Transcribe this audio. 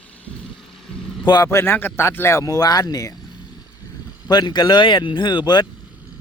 เพราะว่าเพิ่นหังก็ตัดแล้วเมื่อวานนี่ เพิ่นก็เลยอันฮื้อเบิด